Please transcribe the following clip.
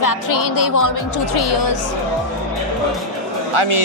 Web3 in the evolving 2-3 years? I mean,